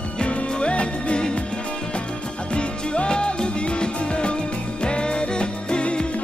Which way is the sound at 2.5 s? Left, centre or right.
Left.